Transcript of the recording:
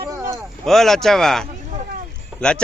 ఓ లచ్చవ్వా, లచ్చ.